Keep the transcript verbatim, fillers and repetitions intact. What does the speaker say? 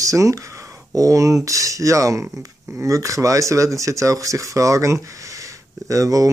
Und ja, möglicherweise werden Sie jetzt auch sich fragen, äh, warum.